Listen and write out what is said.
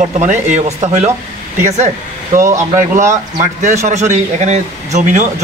বর্তমানে এই অবস্থা হইলো, ঠিক আছে। তো আমরা এগুলা মাটিতে সরাসরি এখানে জমিনও।